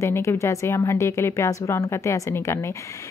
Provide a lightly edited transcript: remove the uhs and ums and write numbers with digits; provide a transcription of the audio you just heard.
देने के बजाय से हम हंडिया के लिए प्याज ब्राउन करते हैं, ऐसे नहीं करने।